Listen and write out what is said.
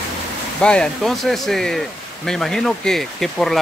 Vaya, entonces me imagino que por la